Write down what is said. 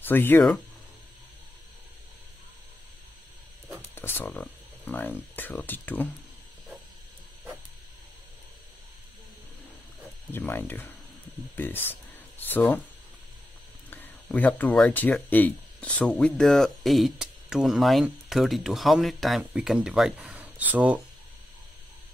So here, just hold on, 932 remainder base. So we have to write here 8. So with the 8 to 932, how many times we can divide? So